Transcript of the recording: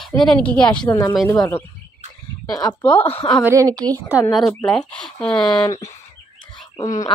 എന്നിട്ട് എനിക്ക് ക്യാഷ് തന്നാൽ മതി എന്ന് പറഞ്ഞു. അപ്പോൾ അവരെനിക്ക് തന്ന റിപ്ലൈ.